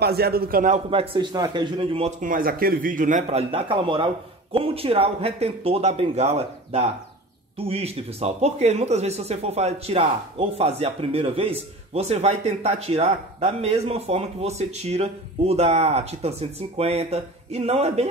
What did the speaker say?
Rapaziada do canal, como é que vocês estão? Aqui é Juninho de Motos com mais aquele vídeo, né? Pra lhe dar aquela moral, como tirar o retentor da bengala da Twister, pessoal. Porque muitas vezes se você for tirar ou fazer a primeira vez, você vai tentar tirar da mesma forma que você tira o da Titan 150, e não é bem